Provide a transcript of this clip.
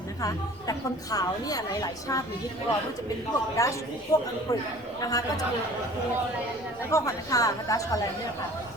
นะคะ แต่คนขาวเนี่ยหลาย ๆ ชาติมายึดครองไม่ว่าจะเป็นพวกดัชพวกอังกฤษนะคะ ก็จะมี แล้วก็ฮอลค่ะดัชฮอลแลนด์เนี่ยค่ะ